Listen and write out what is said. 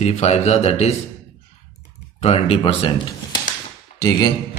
3 5 that is 20%, ठीक है।